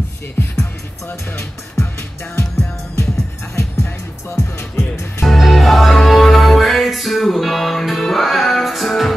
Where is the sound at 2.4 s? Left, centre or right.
Left.